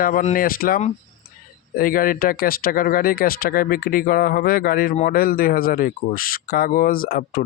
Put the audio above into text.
আবার নিয়ে আসলাম। এই গাড়িটা ক্যাশ টাকার গাড়ি, ক্যাশ টাকায় বিক্রি করা হবে। গাড়ির মডেল 2021, কাগজ আপ টু।